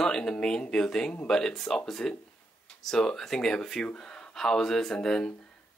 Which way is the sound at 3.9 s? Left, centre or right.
Left.